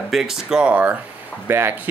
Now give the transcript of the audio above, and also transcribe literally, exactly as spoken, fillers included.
Big scar back here.